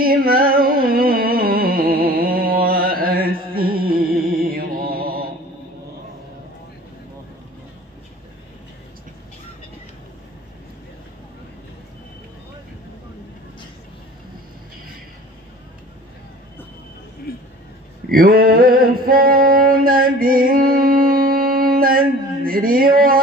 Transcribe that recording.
وأسيرا. يوفون بالنذر.